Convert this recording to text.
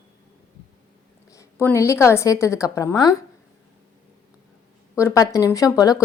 இப்போது நெல்லிக்காவை சேர்த்ததுக்கப்புறமா ஒரு 10 நிமிஷம் போல்.